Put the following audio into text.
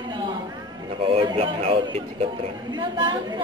Naka all black na outfit si Kathryn.